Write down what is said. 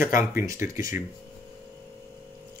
Erkannt bin, steht geschrieben.